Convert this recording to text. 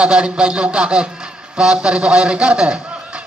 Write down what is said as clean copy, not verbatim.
Guarding by Lungkake. Punta rito kay Ricarte.